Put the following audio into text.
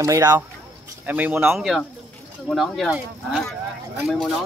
Em My đâu? Em My mua nón chưa? Mua nón chưa? Hả? Em My mua nón.